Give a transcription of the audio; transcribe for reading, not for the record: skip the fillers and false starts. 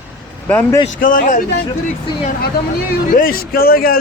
Ben 5 kala gelmişim. Harbiden kırıksın yani. Adamı niye yoruyorsun? 5 kala geldim.